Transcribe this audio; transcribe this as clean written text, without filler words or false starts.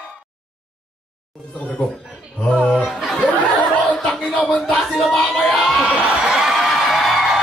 Ako, sabi ko, ah, tangina, manda sila mamaya!